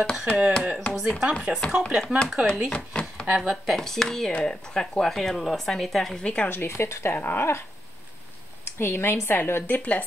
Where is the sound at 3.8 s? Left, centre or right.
Centre.